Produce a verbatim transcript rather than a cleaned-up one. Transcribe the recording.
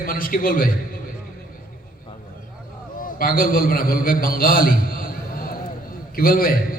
মানুষ কি বলবে? পাগল বলবে না, বলবে বাঙালি। কি বলবে?